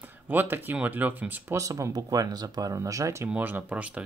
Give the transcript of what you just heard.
Вот таким вот легким способом, буквально за пару нажатий, можно просто